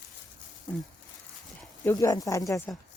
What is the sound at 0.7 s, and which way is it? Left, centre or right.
Speech, centre.